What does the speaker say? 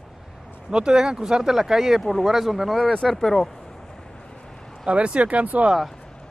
No te dejan cruzarte la calle por lugares donde no debe ser, pero a ver si alcanzo a.